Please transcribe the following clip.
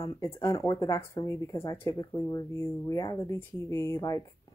It's unorthodox for me because I typically review reality TV, like